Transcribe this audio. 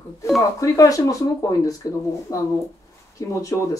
まあ、繰り返しもすごく多いんですけども、気持ちをです。